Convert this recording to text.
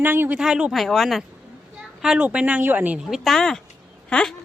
นั่งอยู่คือถ่ายรูปให้ออนน่ะ ถ่ายรูปไปนั่งอยู่อันนี้วิตา ฮะ